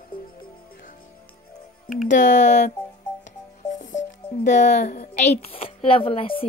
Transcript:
The 8th level I see.